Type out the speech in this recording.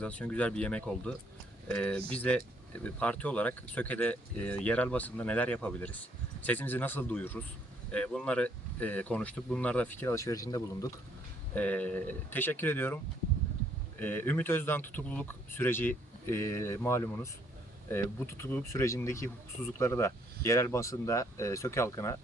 Güzel bir yemek oldu. Biz de parti olarak Söke'de yerel basında neler yapabiliriz? Sesimizi nasıl duyururuz? Bunları konuştuk. Bunlarda fikir alışverişinde bulunduk. Teşekkür ediyorum. Ümit Özdağ'ın tutukluluk süreci malumunuz. Bu tutukluluk sürecindeki hukuksuzlukları da yerel basında Söke halkına